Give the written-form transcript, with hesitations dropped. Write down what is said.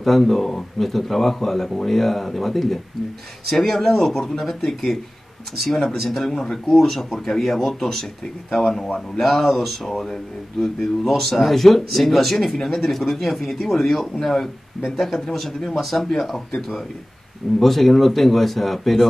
Aportando nuestro trabajo a la comunidad de Matilde. Se había hablado oportunamente que se iban a presentar algunos recursos porque había votos que estaban o anulados o de dudosa situación, y finalmente el escrutinio definitivo le dio una ventaja, tenemos entendido, más amplia a usted todavía. Vos sé que no lo tengo esa, pero.